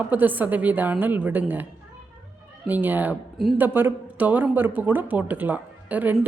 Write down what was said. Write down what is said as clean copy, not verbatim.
40% அனல் விடுங்க. நீங்கள் இந்த பருப்பு துவரம் பருப்பு கூட போட்டுக்கலாம். 2.